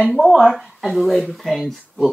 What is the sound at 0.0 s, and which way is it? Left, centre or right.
Speech, centre.